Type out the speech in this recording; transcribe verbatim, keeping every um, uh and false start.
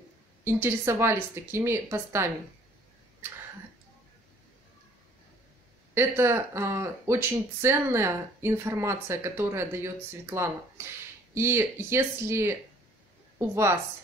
интересовались такими постами. Это э, очень ценная информация, которую дает Светлана. И если у вас